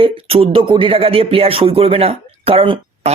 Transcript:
14 কোটি টাকা দিয়ে প্লেয়ার সই করবে না, কারণ।